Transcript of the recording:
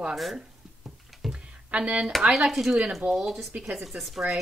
Water. And then I like to do it in a bowl just because it's a spray.